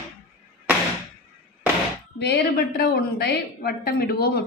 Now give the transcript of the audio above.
வேறுபற்ற ஒன்றை வட்டமிடுவோம்.